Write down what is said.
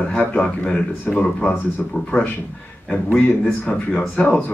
Have documented a similar process of repression. And we in this country ourselves